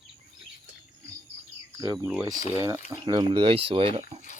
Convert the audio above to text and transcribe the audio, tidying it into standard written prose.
เริ่มรวยสวยแล้ว เริ่มเลื้อยสวยแล้ว